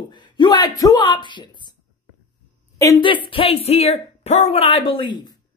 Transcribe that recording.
You had two options. In this case here, per what I believe.